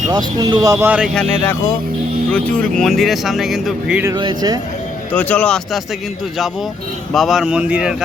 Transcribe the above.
রসকুণ্ডু বাবার এখানে দেখো প্রচুর মন্দিরের সামনে কিন্তু ভিড় রয়েছে। তো চলো আস্তে আস্তে কিন্তু যাব বাবার মন্দিরের।